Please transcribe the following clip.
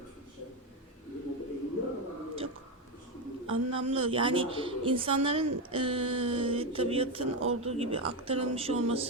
Çok anlamlı. Yani insanların tabiatın olduğu gibi aktarılmış olması.